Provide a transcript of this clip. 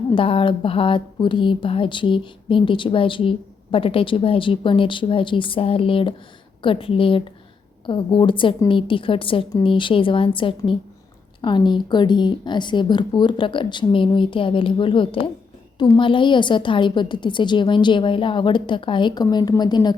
डाळ, भात, पुरी, भाजी, भेंडीची भाजी, बटाट्याची भाजी, पनीरची भाजी, सॅलेड, कटलेट, गोड चटणी, तिखट चटणी, शेजवान चटणी आणि कढी असे भरपूर प्रकारचे मेनू इथे अवेलेबल होते. तुम्हालाही असं थाळी पद्धतीचं जेवण जेवायला आवडतं का हे कमेंटमध्ये.